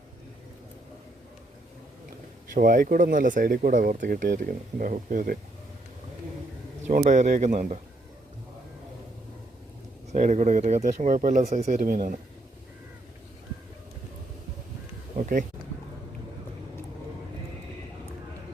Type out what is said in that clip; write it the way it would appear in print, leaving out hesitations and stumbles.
പക്ഷെ വായിക്കൂടെ ഒന്നുമല്ല, സൈഡിൽ കൂടെ കോർത്ത് കിട്ടിയിരിക്കുന്നു. എന്റെ ഹുക്ക് കയറി ചൂണ്ട കയറിയേക്കുന്നുണ്ട്. സൈഡിൽ കൂടെ കയറി. അത്യാവശ്യം കുഴപ്പമില്ലാത്ത സൈസ് കരിമീനാണ്. ഓക്കെ.